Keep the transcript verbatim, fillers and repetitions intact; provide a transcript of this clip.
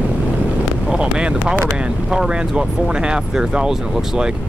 Oh man, the power band. Power band's about four and a half there thousand, it looks like.